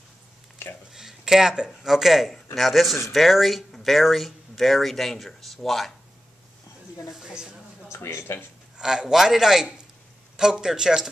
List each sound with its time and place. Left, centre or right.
0.6 s a sound: left
0.9 s speech: centre
7.1 s speech: centre
7.9 s speech: left
8.7 s speech: centre